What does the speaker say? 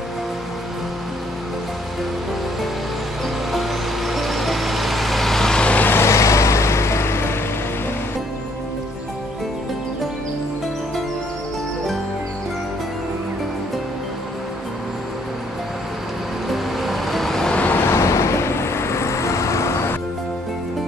(no speech)